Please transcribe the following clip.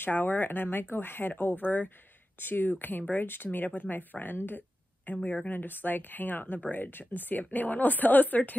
Shower, and I might go head over to Cambridge to meet up with my friend, and we are gonna just like hang out on the bridge and see if anyone will sell us their tickets.